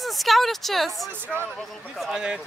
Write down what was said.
Zijn schoudertjes.